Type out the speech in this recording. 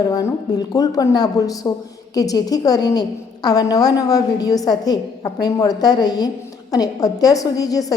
કરવાનું બિલકુલ પણ ના ભૂલશો, કે જેથી કરીને આવા નવા નવા વિડીયો સાથે આપણે મળતા રહીએ. અને અત્યાર સુધી જે